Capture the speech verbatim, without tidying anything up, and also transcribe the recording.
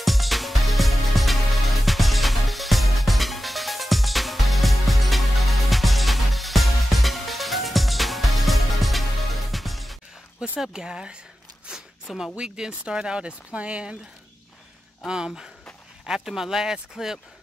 What's up, guys? So my week didn't start out as planned. Um, after my last clip,